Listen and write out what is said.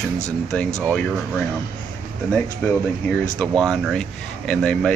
And things all year round. The next building here is the winery, and they make